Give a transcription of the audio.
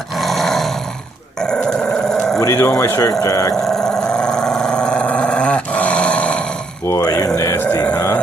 What are you doing with my shirt, Jack? Boy, you're nasty, huh?